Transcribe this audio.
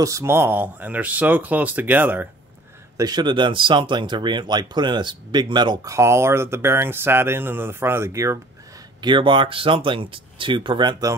Small and they're so close together. They should have done something to like put in a big metal collar that the bearing sat in the front of the gearbox, something to prevent them.